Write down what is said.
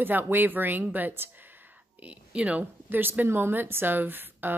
Without wavering, but, you know, there's been moments of